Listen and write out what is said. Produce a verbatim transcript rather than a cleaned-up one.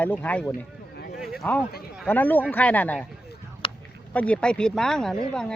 ลูกหายอยู่นี่ เอาตอนนั้นลูกของใครน่ะน่ะ ก็หยิบไปผิดมั้งอ่ะหรือว่าไง?